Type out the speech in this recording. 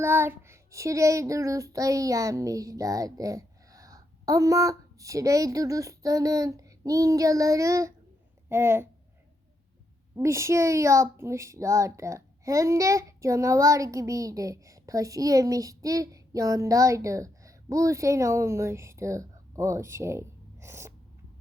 Shredder Usta'yı yenmişlerdi. Ama Shredder Usta'nın ninjaları bir şey yapmışlardı. Hem de canavar gibiydi. Taşı yemişti, yandaydı. Bu sene olmuştu o şey.